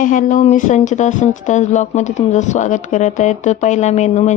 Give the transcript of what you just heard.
Hello, मी संचिता, संचिता's ब्लॉगमध्ये तुमचं स्वागत करत आहे. तर पहिला मेनू.